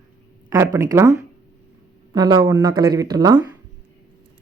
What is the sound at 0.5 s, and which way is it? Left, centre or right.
Speech, centre.